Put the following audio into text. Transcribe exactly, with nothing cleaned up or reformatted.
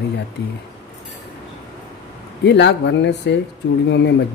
जाती है। ये लाख भरने से चूड़ियों में।